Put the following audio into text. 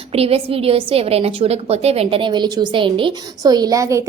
Previous videos ఎవరైనా చూడకపోతే వెంటనే వెళ్ళి చూసేయండి. సో ఇలాగైతే.